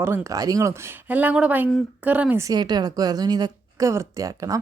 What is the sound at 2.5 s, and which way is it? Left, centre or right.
Speech, right.